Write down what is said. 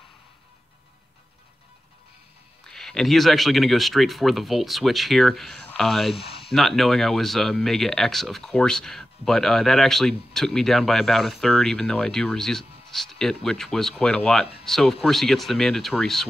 And he is actually going to go straight for the Volt Switch here, not knowing I was Mega X, of course, but that actually took me down by about a third, even though I do resist it, which was quite a lot. So, of course, he gets the mandatory switch.